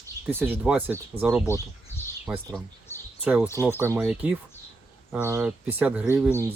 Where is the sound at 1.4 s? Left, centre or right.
Centre.